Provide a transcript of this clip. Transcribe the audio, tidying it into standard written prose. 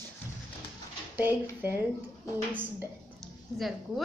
Peg fällt ins Bett. Sehr gut.